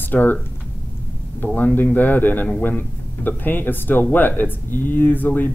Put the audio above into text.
Start blending that in, and when the paint is still wet, it's easily